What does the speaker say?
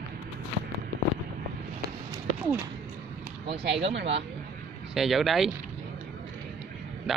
Ui. Con xe gớm anh bà. Xe dở đấy.